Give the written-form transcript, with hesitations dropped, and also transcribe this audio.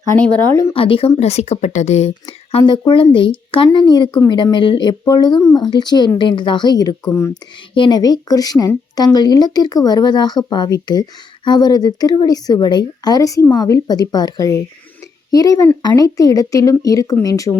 அனைவராலும் அதிகம் ரசிக்கப்பட்டது. அந்த குழந்தை கண்ணன் இருக்கும் இடமில் எப்பொழுதும் மகிழ்ச்சி நிறைந்ததாக இருக்கும். எனவே கிருஷ்ணன் தங்கள் இல்லத்திற்கு வருவதாக பாவித்து அவரது திருவடி சுவடை அரிசி மாவில் பதிப்பார்கள். இறைவன் அனைத்து இடத்திலும் இருக்கும் என்று.